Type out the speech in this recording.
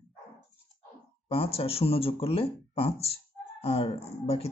5 আর 0 যোগ করলে 5, আর বাকি।